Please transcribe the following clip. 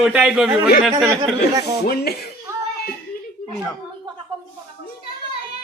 ওটাই কবি অন্যের ছেলে। অন্য।